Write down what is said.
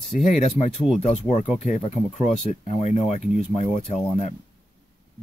See, hey, that's my tool. It does work. Okay, if I come across it, now I know I can use my Autel on that.